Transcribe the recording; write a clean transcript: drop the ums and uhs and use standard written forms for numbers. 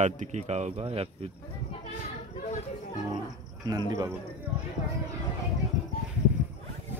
कार्तिकी का होगा या फिर नंदी बाबा।